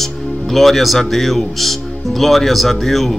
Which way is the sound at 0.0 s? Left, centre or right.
Centre.